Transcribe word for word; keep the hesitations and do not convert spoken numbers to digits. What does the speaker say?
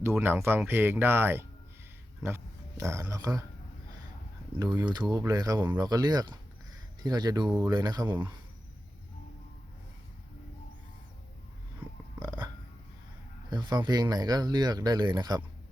ดูหนังฟังเพลงได้ นะอ่าเราก็ ดู YouTube เลยครับผม เราก็เลือก ที่เราจะดูเลยนะครับผม อ่า ฟังเพลงไหนก็เลือกได้เลยนะครับ